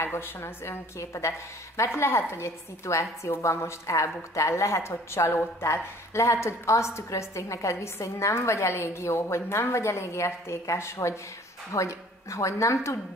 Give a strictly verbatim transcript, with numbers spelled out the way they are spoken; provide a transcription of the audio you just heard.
Az önképedet. Mert lehet, hogy egy szituációban most elbuktál, lehet, hogy csalódtál, lehet, hogy azt tükrözték neked vissza, hogy nem vagy elég jó, hogy nem vagy elég értékes, hogy, hogy, hogy nem tud.